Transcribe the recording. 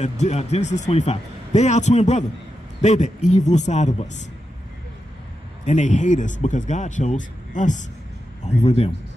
Genesis 25. They our twin brother. They the evil side of us. And they hate us because God chose us over them.